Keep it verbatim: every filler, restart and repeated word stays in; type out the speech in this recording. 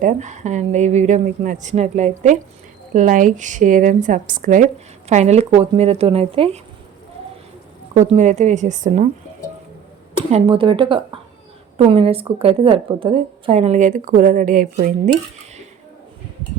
And ఈ video మీకు నచ్చినట్లయితే like, share and subscribe. Finally కొత్తిమీరతోనైతే కొత్తిమీర అయితే వేసేస్తున్నా. అండ్ మూత పెట్టి ఒక two minutes cook అయితే సరిపోతుంది. ఫైనల్గా అయితే కూర రెడీ అయిపోయింది.